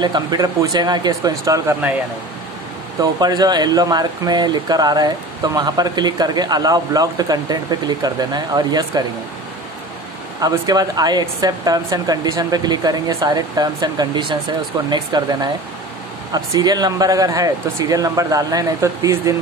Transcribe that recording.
Computer पूछेगा कि इसको इंस्टॉल करना है या नहीं, तो ऊपर जो येलो मार्क में लिख कर आ रहा है तो वहाँ पर क्लिक करके allow blocked content पे क्लिक कर देना है और यस करेंगे। अब उसके बाद I accept terms and condition पे क्लिक करेंगे, सारे terms and conditions है उसको नेक्स्ट कर देना है। अब सीरियल नंबर अगर है तो सीरियल नंबर डालना है, नहीं तो 30 दिन।